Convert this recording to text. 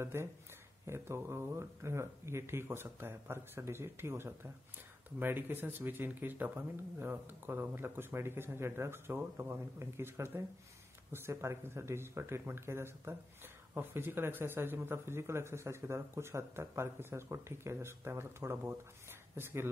दें तो ये ठीक हो सकता है, पार्किंसन डिजीज ठीक हो सकता है। तो medication which increase dopamine, मतलब कुछ मेडिकेशन या ड्रग्स जो डोपामिन को इंक्रीज करते हैं उससे पार्किंसन डिजीज का ट्रीटमेंट किया जा सकता है। और फिजिकल एक्सरसाइज, मतलब फिजिकल एक्सरसाइज के द्वारा कुछ हद तक पार्किंसन को ठीक किया जा सकता है, मतलब थोड़ा बहुत, जैसे कि।